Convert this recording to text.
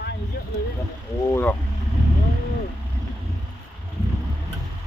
เยอะเลย โอ้เนาะ